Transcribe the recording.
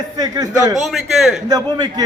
இந்த பூமிக்கு.